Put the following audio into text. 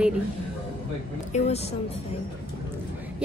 Lady. It was something.